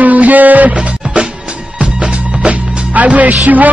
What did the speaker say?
Year. I wish you a